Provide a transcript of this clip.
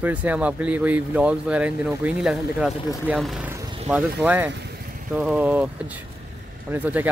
फिर से हम आपके लिए कोई व्लॉग्स वगैरह इन दिनों कोई नहीं लेकर आ सकते, इसलिए हम माज़रत ख्वाह हैं। तो आज हमने सोचा कि।